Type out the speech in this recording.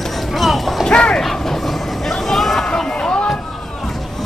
Come on, carry it! Come on!